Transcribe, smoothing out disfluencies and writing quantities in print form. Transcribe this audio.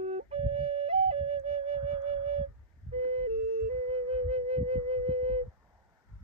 (no speech)